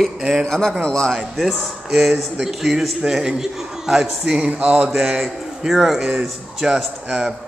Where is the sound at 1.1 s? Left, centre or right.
Centre.